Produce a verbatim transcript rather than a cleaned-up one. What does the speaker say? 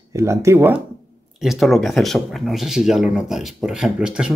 En la antigua, y esto es lo que hace el software, no sé si ya lo notáis. Por ejemplo, este es un